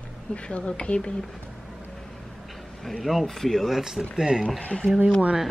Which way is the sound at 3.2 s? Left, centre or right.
Centre.